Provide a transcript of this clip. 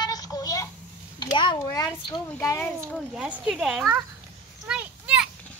Out of school yet? Yeah, we're out of school. We got out of school yesterday.